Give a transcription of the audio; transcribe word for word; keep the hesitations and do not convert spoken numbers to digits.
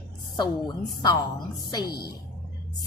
ศูนย์ สอง สี่